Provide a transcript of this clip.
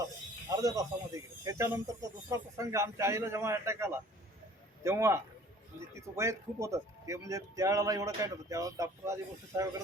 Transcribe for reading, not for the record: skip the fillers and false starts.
अर्ध्या तासामध्ये गेले. त्याच्यानंतरचा दुसरा प्रसंग, आमच्या आईला जेव्हा अटॅक आला तेव्हा म्हणजे तिचं वय खूप होतं ते, म्हणजे त्यावेळेला एवढं काय नव्हतं. त्यावेळेला डॉक्टर राजे भोसले साहेबाकडे.